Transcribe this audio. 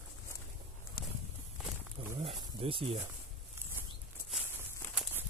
Але десь є.